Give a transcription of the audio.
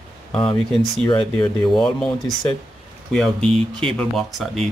You can see right there the wall mount is set. We have the cable box at the